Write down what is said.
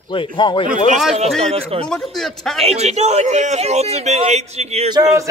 Wait, hold on, wait. With 5K, look at the attack. Ancient, no, it's Ultimate Ancient Gear. Charles.